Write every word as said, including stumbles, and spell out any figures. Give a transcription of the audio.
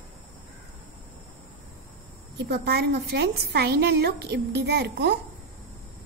இப்போ பாருங்கள் friends, final look இப்படி தான் இருக்கும்.